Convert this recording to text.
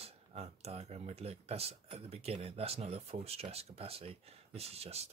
diagram would look. That's at the beginning, that's not the full stress capacity. This is just